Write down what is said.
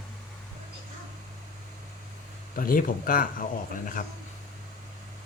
ตอนนี้ผมก็เอาออกแล้วนะครับ